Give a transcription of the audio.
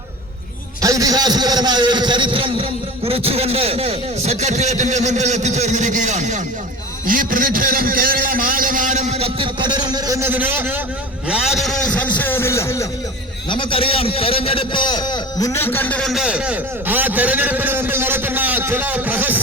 ഐതിഹാസികപരമായ ഒരു ചരിത്രം കുറിച്ചുകൊണ്ട് സെക്രട്ടേറിയറ്റിന്റെ മുൻപിൽ എത്തിച്ചേർന്നിരിക്കുകയാണ്. ഈ പ്രതിഷേധം കേരളമാകമാനം കത്തിപ്പടരും എന്നതിന് യാതൊരു സംശയവുമില്ല. നമുക്കറിയാം, തെരഞ്ഞെടുപ്പ് മുന്നിൽ കണ്ടുകൊണ്ട് ആ തെരഞ്ഞെടുപ്പിന് മുമ്പിൽ നടത്തുന്ന ചില പ്രഹസ.